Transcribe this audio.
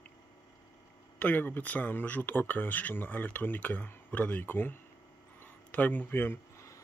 Tak jak obiecałem, rzut oka jeszcze na elektronikę w radyjku. Tak jak mówiłem,